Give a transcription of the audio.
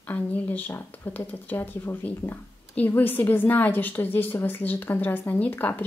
Они лежат. Вот этот ряд, его видно. И вы себе знаете, что здесь у вас лежит контрастная нитка, а